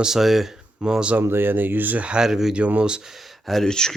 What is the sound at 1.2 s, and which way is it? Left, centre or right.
Speech, right.